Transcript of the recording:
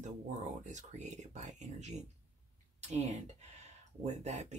The world is created by energy. And with that being